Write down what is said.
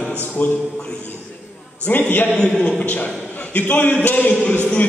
На сході України. Розумієте, як би не було печально. І тою ідеєю користуються.